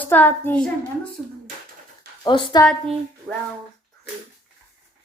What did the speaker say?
Ostatni, Round 3.